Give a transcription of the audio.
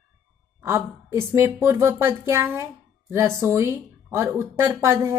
अब इसमें पूर्व पद क्या है? रसोई, और उत्तर पद है।